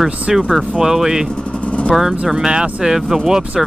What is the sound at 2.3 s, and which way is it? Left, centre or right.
Speech, right.